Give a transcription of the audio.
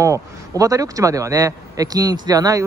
小幡緑地まではね、均一ではない。